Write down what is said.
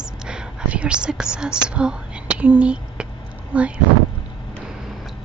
Of your successful and unique life.